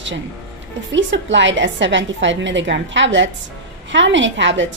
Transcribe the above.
If we supplied a 75 mg tablets, how many tablets